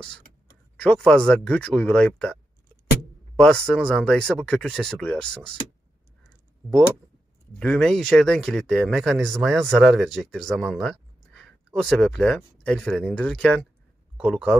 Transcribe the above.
Çok fazla güç uygulayıp da bastığınız anda ise bu kötü sesi duyarsınız. Bu düğmeyi içeriden kilitleyen mekanizmaya zarar verecektir zamanla. O sebeple el freni indirirken kolu.